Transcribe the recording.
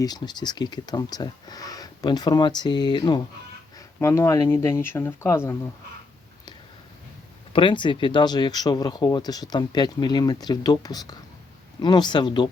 Дійсності, скільки там це. По інформації, ну, в мануалі ніде нічого не вказано. В принципі, навіть якщо враховувати, що там 5 мм допуск, воно все в допуск.